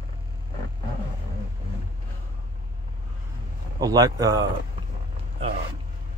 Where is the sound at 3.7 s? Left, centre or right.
Centre.